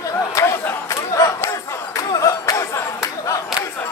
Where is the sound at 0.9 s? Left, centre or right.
Left.